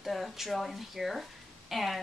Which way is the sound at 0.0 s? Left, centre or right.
Centre.